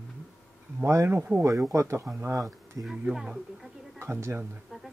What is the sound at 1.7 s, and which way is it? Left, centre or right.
Speech, right.